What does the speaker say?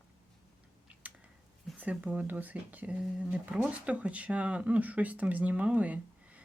І це було досить непросто, хоча, ну, щось там знімали.